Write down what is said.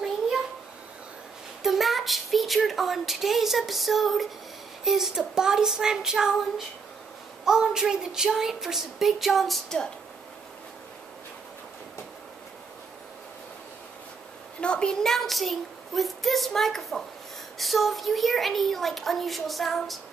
The match featured on today's episode is the Bodyslam Challenge, Andre the Giant versus Big John Studd. And I'll be announcing with this microphone. So if you hear any like unusual sounds,